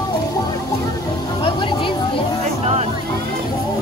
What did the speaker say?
Wait, what is this? It's not.